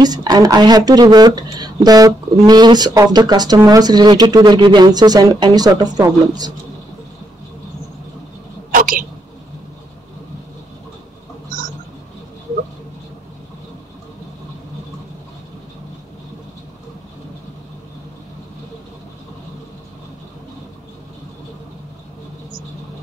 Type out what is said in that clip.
And I have to revert the mails of the customers related to their grievances and any sort of problems. Okay.